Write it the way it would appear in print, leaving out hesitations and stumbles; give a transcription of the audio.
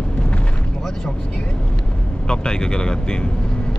මොකද්ද ෂොක්ස් කිව්වේ? Top Tiger කියලා එකක් තියෙනවා.